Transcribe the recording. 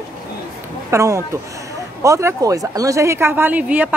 Isso. Pronto. Outra coisa, a Lingerie Carvalho envia para